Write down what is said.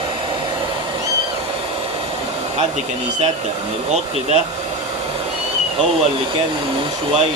حد كان يصدق ان القط ده هو اللي كان من شوية.